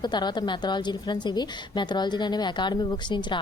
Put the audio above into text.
తర్వాత methodology friends, ఇవి మెథడాలజీలు అనేవి అకాడమీ బుక్స్ నుంచి.